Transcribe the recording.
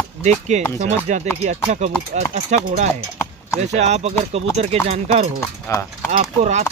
देख के समझ जाते हैं कि अच्छा कबूतर, अच्छा घोड़ा है। वैसे आप अगर कबूतर के जानकार हो, आपको रात।